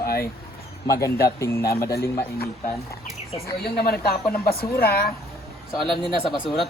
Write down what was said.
Ay maganda tingnan, madaling mainitan. So si Oyong naman nagtapon ng basura. So alam niyo na sa basura.